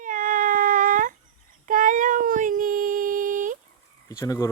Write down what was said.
কালোমণি। পিছনে গরু।